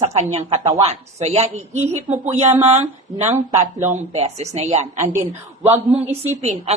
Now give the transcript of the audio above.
Sa kanyang katawan. So yan, iihip mo po yamang ng tatlong beses na yan. And then, wag mong isipin ang